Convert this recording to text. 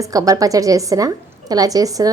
కొబ్బరి పచ్చడి చేస్తున్నా. ఎలా చేస్తున్నా.